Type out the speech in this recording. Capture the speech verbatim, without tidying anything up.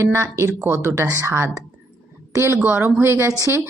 না এর কতটা স্বাদ। তেল গরম হয়ে গেছে।